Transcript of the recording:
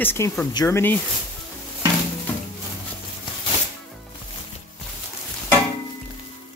This came from Germany.